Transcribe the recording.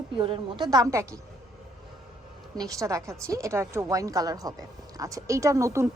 পিওরের মধ্যে, দামটা কি? নেক্সটটা দেখাচ্ছি, এটা একটু ওয়াইন কালার হবে। আচ্ছা, এইটা নতুন।